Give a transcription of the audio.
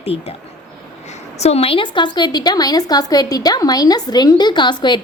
Theta. So minus cos square theta minus cos square theta minus ரெண்டு cos square.